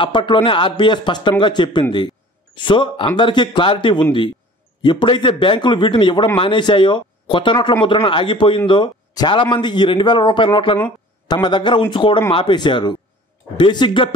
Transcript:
అప్పట్లోనే ఆర్బీఐ స్పష్టంగా చెప్పింది. సో అందరికీ క్లారిటీ ఉంది. ఎప్పుడైతే బ్యాంకులు వీటిని ఇవ్వడం మానేశాయో, కొత్త నోట్ల ముద్రణ ఆగిపోయిందో, చాలామంది ఈ 2000 రూపాయల నోట్లను తమ దగ్గర ఉంచుకోవడం ఆపేశారు. బేసిక్గా.